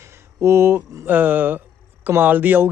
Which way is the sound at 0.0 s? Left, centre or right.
Right.